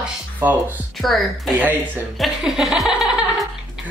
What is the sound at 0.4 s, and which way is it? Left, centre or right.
Speech, right.